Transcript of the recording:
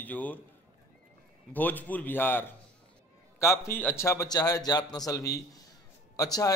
जोर, भोजपुर बिहार। काफ़ी अच्छा बच्चा है, जात नस्ल भी अच्छा है।